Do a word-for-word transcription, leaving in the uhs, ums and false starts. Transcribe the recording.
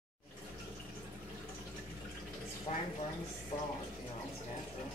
It's fine brown salt, you know, it's natural.